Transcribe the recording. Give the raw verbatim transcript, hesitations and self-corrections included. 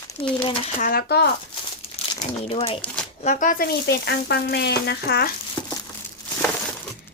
นี่ด้วยนะคะ แล้วก็ อันนี้ด้วย แล้วก็จะมีเป็นอังปังแมนนะคะ